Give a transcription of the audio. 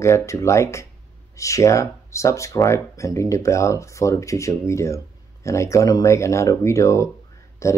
Forget to like, share, subscribe, and ring the bell for the future video. And I'm gonna make another video that.